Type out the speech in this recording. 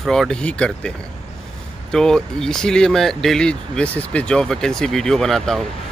Fraud ही करते हैं। तो इसीलिए मैं डेली बेसिस पे job vacancy video बनाता हूँ।